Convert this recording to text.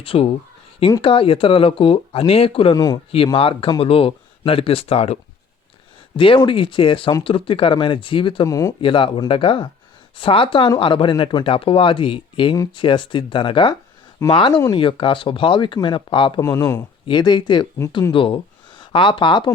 ఇంకా ఇతరులకు అనేకులను ఈ మార్గములో నడిపిస్తాడు. దేవుడు ఇచ్చే సంతృప్తికరమైన జీవితము ఇలా ఉండగా సాతాను అనబడినటువంటి అపవాది ఏం చేస్తుందనగా మానవుని యొక్క స్వాభావికమైన పాపమును ఏదైతే ఉంటుందో ఆ పాపం.